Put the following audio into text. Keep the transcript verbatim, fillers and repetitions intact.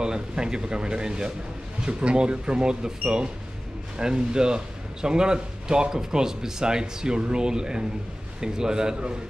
And thank you for coming to India to promote promote the film. And uh, so I'm gonna talk, of course, besides your role and things like that.